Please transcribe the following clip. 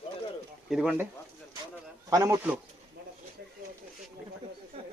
ఇదిగోండి పనిముట్లు.